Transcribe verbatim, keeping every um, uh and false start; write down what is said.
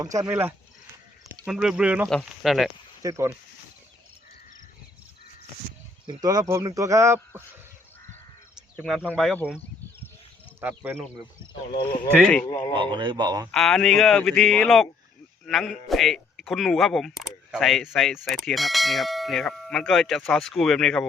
ชัดไหมล่ะ มันเบลอๆเนาะ เอานั่นแหละ เจ็ดก่อน หนึ่งตัวครับผมหนึ่งตัวครับ ทีมงานพลังใบครับผม ตัดไปนู่นเลย ที บอกมาเลยบอกมา อ่านี่ก็วิธีลอก หนังไอ้คนหนูครับผม ใส่ใส่ใส่เทียนครับนี่ครับนี่ครับ มันก็จะซอสกูแบบนี้ครับผม.